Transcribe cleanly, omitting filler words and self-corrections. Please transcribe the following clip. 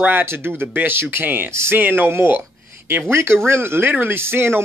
Try to do the best you can. Sin no more. If we could really literally sin no